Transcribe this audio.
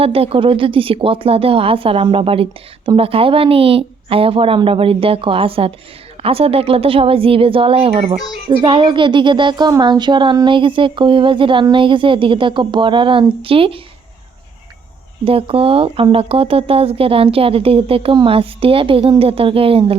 দেখো রোদ দিছি কতলা, দেখো আচার আমরা বাড়িতে, তোমরা খাইবানি? আয়া পর আমরা বাড়িতে দেখো আচার, আচার দেখলে তো সবাই জিভে জলাইয়া পড়বো। তো যাই হোক, এদিকে দেখো মাংস রান্না হয়ে গেছে, কপি ভাজি রান্না হয়ে গেছে, এদিকে দেখো বড়া রাঁধছি। দেখো আমরা কত আজকে রাঁধছি। আর এদিকে দেখো মাছ দিয়ে বেগুন দিয়ে তরকারি রাঁধলাম।